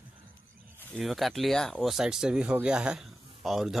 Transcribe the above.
ये काट लिया, वो साइड से भी हो गया है और उधर।